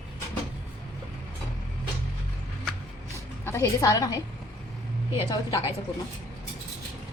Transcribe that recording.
आता हे जे सारण आहे ते याच्यावरती टाकायचं पूर्ण.